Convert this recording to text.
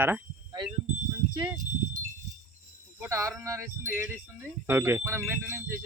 5 నుంచి పూట 6.5 ఇస్తుంది, 7 ఇస్తుంది. మనం మెయింటెనెన్స్ చేసే.